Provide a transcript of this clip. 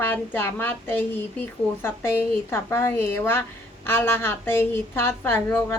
pañcamattehi bhikkhusatehi sabbeheva arahantehi. Dasahi